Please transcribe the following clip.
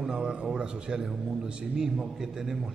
Una obra social es un mundo en sí mismo, que tenemos.